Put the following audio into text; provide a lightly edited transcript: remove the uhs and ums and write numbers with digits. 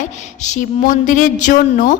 শিব মন্দিরের জন্য।